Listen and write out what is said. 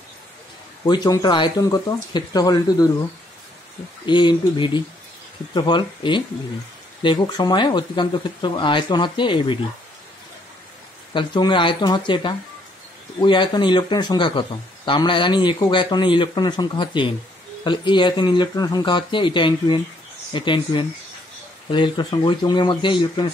ওই চোঙটার আয়তন কত? ক্ষেত্রফল ইন্টু দৈর্ঘ্য, এ ইন্টু ভিডি, ক্ষেত্রফল এ ভিডি। একক সময়ে অতিক্রান্ত ক্ষেত্র আয়তন হচ্ছে এ ভিডি। তাহলে চোঙের আয়তন হচ্ছে এটা। ওই আয়তনে ইলেকট্রনের সংখ্যা কত? তা আমরা জানি একক আয়তনে ইলেকট্রনের সংখ্যা হচ্ছে এন। তাহলে এই আয়তনে ইলেকট্রনের সংখ্যা হচ্ছে এটা ইন্টু এন, এটা ইন্টু এন। তাহলে ইলেকট্রন সংখ্যা ওই চোঙের মধ্যে ইলেকট্রনের।